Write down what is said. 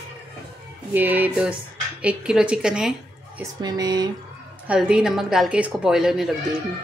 ये 1 kilo chicken है, इसमें मैं हल्दी नमक डाल के इसको बॉईल होने रख दी।